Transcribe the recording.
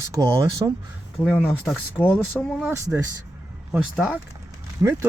З колесом. Коли вона ось так з колесом у нас десь ось так, ми то.